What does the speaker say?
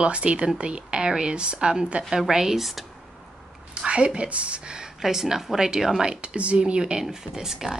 Glossy than the areas that are raised. I hope it's close enough. What I do, I might zoom you in for this guy.